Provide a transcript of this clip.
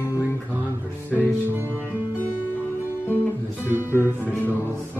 Conversation, the superficial.